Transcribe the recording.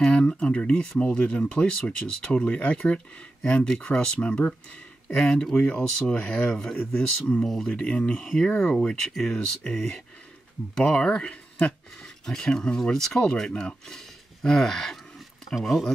Pan underneath molded in place, which is totally accurate, and the crossmember. And we also have this molded in here, which is a bar. I can't remember what it's called right now. Oh well,